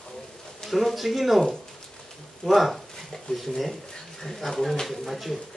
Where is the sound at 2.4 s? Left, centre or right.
Centre.